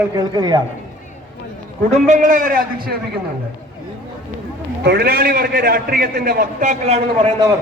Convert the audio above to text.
കേൾക്കുകയാണ്. കുടുംബങ്ങളെ വരെ അധിക്ഷേപിക്കുന്നുണ്ട്. തൊഴിലാളി വർഗ രാഷ്ട്രീയത്തിന്റെ വക്താക്കളാണെന്ന് പറയുന്നവർ.